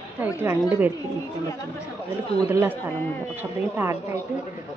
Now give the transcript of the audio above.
കറക്റ്റായിട്ട് രണ്ട് പേർക്ക് ഇരിക്കാൻ പറ്റും. അതിൽ കൂടുതലുള്ള സ്ഥലമൊന്നുമില്ല. പക്ഷെ അത്രയും പാക്ഡായിട്ട്.